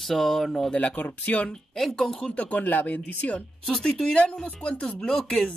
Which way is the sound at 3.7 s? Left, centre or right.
Centre.